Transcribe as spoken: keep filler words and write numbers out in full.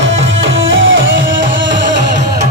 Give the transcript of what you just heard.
(no speech)